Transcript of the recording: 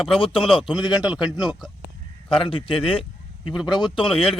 ప్రభుత్వంలో 9 గంటలు continue current ఇచ్చేది, ఇప్పుడు ప్రభుత్వంలో 7.